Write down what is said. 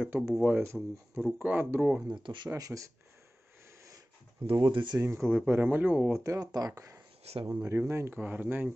То буває, там рука дрогне, то ще щось. Доводиться інколи перемальовувати, а так, все воно рівненько, гарненько.